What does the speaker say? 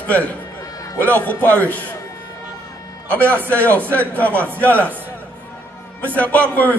Gospel. We love for parish. I mean I say yo, St. Thomas, Yallahs. I say Bamboo.